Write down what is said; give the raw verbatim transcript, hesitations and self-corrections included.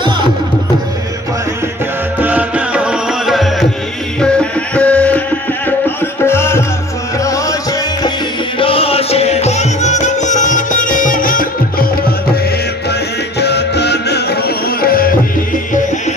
(no speech)